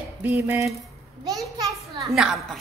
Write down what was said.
بمن؟ بالكسرة. نعم.